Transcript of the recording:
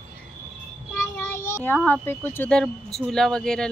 यहाँ पे कुछ उधर झूला वगैरह।